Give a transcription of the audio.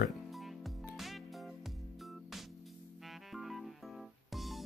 It.